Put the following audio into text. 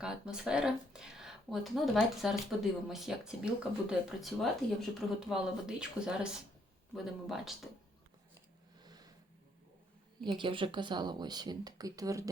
Атмосфера. От, ну давайте зараз подивимось, як ця білка буде працювати. Я вже приготувала водичку, зараз будемо бачити. Як я вже казала, ось він такий твердий.